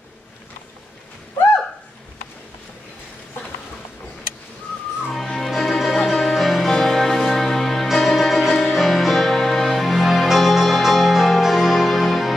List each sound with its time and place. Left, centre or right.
5.0 s music: centre